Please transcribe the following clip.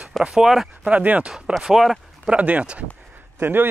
Para fora, para dentro, para fora, para dentro. Entendeu?